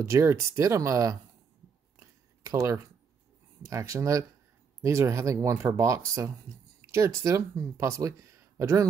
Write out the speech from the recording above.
Jarrett Stidham color action. That these are, I think, one per box. So Jarrett Stidham, possibly. Adrian.